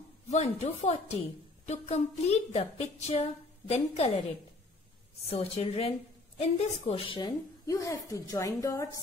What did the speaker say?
1 to 40 to complete the picture, then color it. So children, in this question, you have to join dots.